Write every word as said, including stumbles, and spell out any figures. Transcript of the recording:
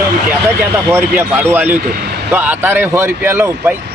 એમ કહેતા કહેતા સો રૂપિયા ભાડું આલ્યું હતું, તો અત્યારે સો રૂપિયા લઉં ભાઈ.